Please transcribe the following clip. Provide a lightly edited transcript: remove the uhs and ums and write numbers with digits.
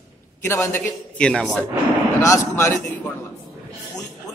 किनभनेदेखि के नाम? राजकुमारी देवी वर्णवाल।